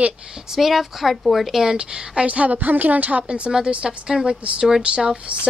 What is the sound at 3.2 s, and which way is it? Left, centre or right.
Speech, right.